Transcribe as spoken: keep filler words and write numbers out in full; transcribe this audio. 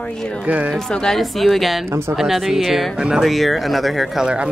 How are you? Good. I'm so glad to see you again. I'm so glad to see you Another year. Too. Another year, another hair color. I'm